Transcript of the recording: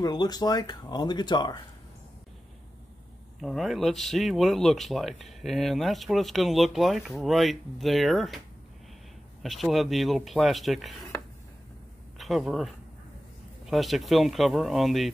What it looks like on the guitar. All right, let's see what it looks like. And that's what it's going to look like right there. I still have the little plastic film cover on the